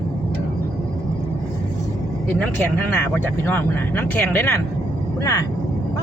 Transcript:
เห็นน้ำแข็งทางหน้าบ่จากพี่น้องคุณน่ะน้ำแข็งได้นั่นคุณน่ะ